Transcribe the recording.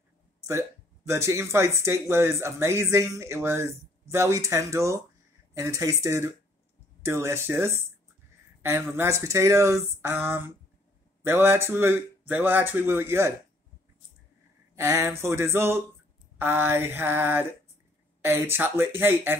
But the chicken fried steak was amazing. It was very tender and it tasted delicious. And the mashed potatoes, they were actually really good. And for dessert, I had a chocolate cake. And